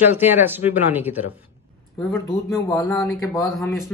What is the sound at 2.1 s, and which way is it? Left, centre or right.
Speech, centre.